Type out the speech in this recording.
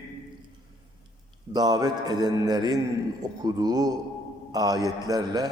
Davet edenlerin okuduğu ayetlerle.